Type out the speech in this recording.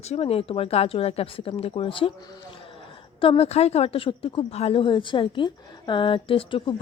মানে তোমার গাজর আর ক্যাপসিকাম দিয়ে করেছি। তো আমরা খাই, খাবারটা সত্যি খুব ভালো হয়েছে আর কি, টেস্টও খুব।